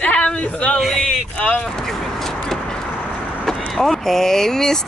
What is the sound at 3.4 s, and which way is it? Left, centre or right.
Speech, centre.